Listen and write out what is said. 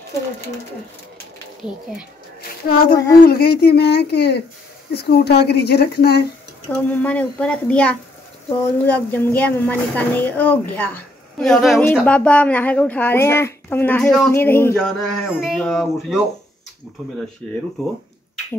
चलो ठीक है। ठीक है। रात भूल गई थी मैं कि इसको उठा के नीचे रखना है, तो मम्मा ने ऊपर रख दिया, तो दूध अब जम गया, मम्मा निकालने हो गया। बाबा मनाहिल को उठा रहे हैं, तो मनाहिल उठ नहीं रही। जाना है, उठ जाओ, उठ जाओ, उठो मेरा शेर, उठो।